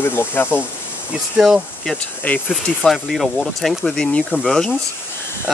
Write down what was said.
Bit more careful. You still get a 55-liter water tank with the new conversions.